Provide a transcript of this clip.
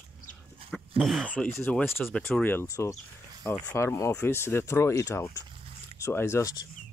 So it is a wastage material. So our farm office, they throw it out. So I just